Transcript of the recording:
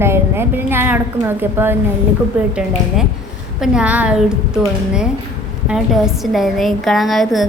ഉണ്ടായിരുന്നേ. പിന്നെ ഞാൻ അവിടെ നോക്കിയപ്പോൾ നെല്ലിക്ക ഉപ്പിലിട്ടുണ്ടായിരുന്നേ. അപ്പം ഞാൻ എടുത്തു വന്ന് നല്ല ടേസ്റ്റ് ഉണ്ടായിരുന്നേ. എനിക്കാണെങ്കിൽ അത്.